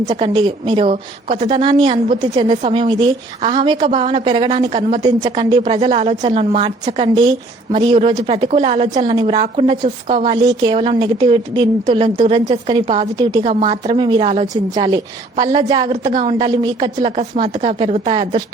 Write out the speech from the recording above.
మీరు కొత్తదనాన్ని అనుభూతి చెందే సమయం ఇది. అహం యొక్క భావన పెరగడానికి అనుమతించకండి. ప్రజల ఆలోచనలను మార్చకండి. మరియు ఈ రోజు ప్రతికూల ఆలోచనలను రాకుండా చూసుకోవాలి. కేవలం నెగిటివిటీని దూరం చేసుకుని పాజిటివిటీగా మాత్రమే మీరు ఆలోచించాలి. పనిలో జాగ్రత్తగా ఉండాలి. మీ ఖర్చులు అకస్మాత్తుగా పెరుగుతాయి. అదృష్టం.